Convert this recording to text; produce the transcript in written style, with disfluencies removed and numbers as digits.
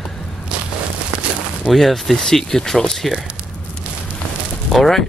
We have the seat controls here. Alright,